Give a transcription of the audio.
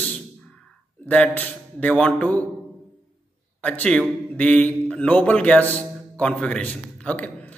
That they want to achieve the noble gas configuration. Okay.